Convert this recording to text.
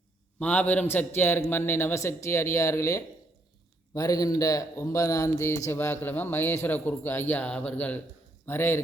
மாபெரும் சக்தியாருக்கு மன்னை நவசக்தி அடியார்களே, வருகின்ற 9ஆம் தேதி செவ்வாய்க்கிழமை மகேஸ்வர குருக்கு ஐயா அவர்கள் வர.